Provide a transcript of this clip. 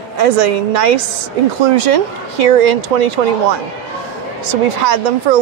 As a nice inclusion here in 2021. So we've had them for a